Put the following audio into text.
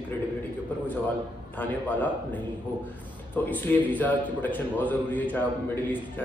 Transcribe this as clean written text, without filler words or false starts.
Credibility के ऊपर कोई सवाल उठाने वाला नहीं हो। तो इसलिए वीज़ा की प्रोटेक्शन बहुत ज़रूरी है, चाहे आप मिडिल ईस्ट, चाहे।